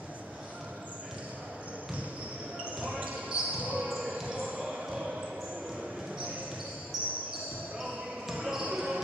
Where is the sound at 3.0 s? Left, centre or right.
Right.